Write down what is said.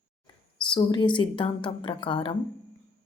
సూర్య సిద్ధాంతం ప్రకారం.